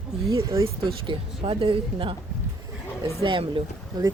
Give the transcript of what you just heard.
Її листочки падають на землю.